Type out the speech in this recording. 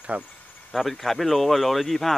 ครับ ถ้าเป็นขายเป็นโลก็โลละ25